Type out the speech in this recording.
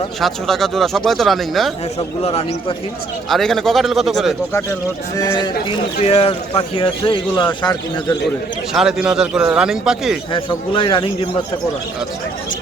700 টাকা জোড়া। সবাই তো রানিং না? হ্যাঁ, সবগুলো রানিং পাখি। আর এখানে ককাটেল কত করে? ককাটেল হচ্ছে 3 পেয়ার পাখি আছে, এগুলা 3500 করে। 3500 করে। রানিং পাখি? হ্যাঁ, সবগুলাই রানিং, ডিম বাচ্চা করা। আচ্ছা।